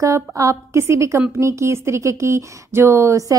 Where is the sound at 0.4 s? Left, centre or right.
Right.